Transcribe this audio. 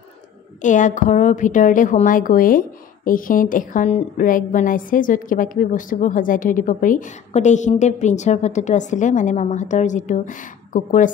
এয়া ঘৰৰ ভিতৰলৈ সোমাই গৈয়ে এইখিনিত এখন ৰেক বনাইছে, য'ত কিবা কিবি বস্তুবোৰ সজাই থৈ দিব পাৰি। আগতে এইখিনিতে প্ৰিন্সৰ ফটোটো আছিলে, মানে মামাহঁতৰ যিটো কুকুৰ।